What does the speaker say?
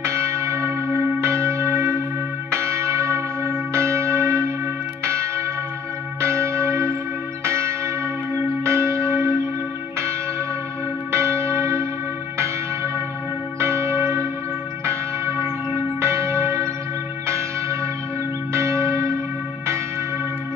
(no speech)